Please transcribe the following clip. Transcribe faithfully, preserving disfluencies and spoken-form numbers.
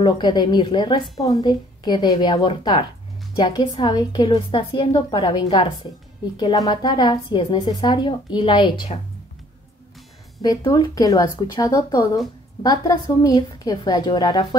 Lo que Demir le responde que debe abortar, ya que sabe que lo está haciendo para vengarse y que la matará si es necesario, y la echa. Betul, que lo ha escuchado todo, va tras Umid, que fue a llorar afuera.